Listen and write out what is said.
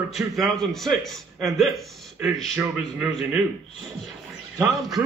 2006, and this is Showbiz Newsy News. Tom Cruise.